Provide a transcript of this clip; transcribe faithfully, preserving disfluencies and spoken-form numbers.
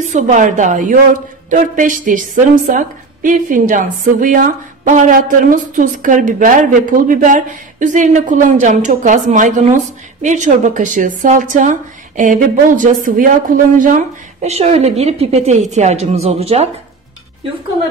Su bardağı yoğurt, dört beş diş sarımsak, bir fincan sıvı yağ, baharatlarımız tuz, karabiber ve pul biber. Üzerine kullanacağım çok az maydanoz, bir çorba kaşığı salça ve bolca sıvı yağ kullanacağım. Ve şöyle bir pipete ihtiyacımız olacak. Yufkaları